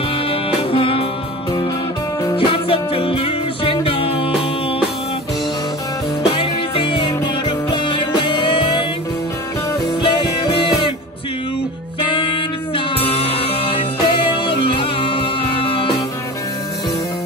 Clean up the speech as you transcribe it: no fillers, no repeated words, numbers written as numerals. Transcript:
Concept delusional. Spiders in butterfly wings, slaving to fantasize their love.